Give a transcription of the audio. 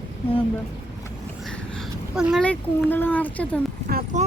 എന്താ? അപ്പൊ നിങ്ങൾ കൂന്തൽ നിറച്ച് തിന്നു. അപ്പോൾ.